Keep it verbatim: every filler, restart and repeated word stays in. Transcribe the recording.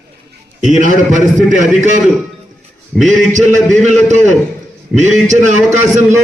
ఈనాడు పరిస్థితి అది కాదు. మీరిచ్చిన దీవెనలతో, మీరిచ్చిన అవకాశంలో.